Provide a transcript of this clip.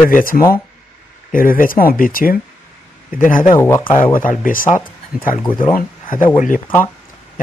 Revêtement bitume. إذن هذا هو وضع البساط نتاع القدرون، هذا هو اللي بقى.